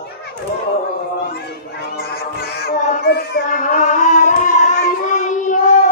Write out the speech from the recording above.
कुछ सहारा नहीं।